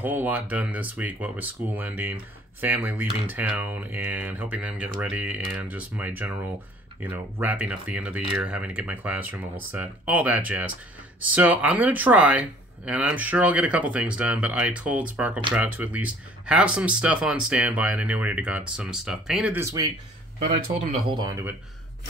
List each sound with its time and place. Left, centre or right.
0.0 s speech: centre
20.4 s speech: right
21.1 s speech: centre